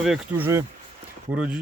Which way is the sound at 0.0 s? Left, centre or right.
Centre.